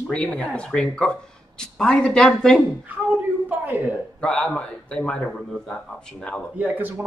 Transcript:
Screaming at the screen, go, just buy the damn thing. How do you buy it? Right, they might have removed that option now, though. Yeah, because when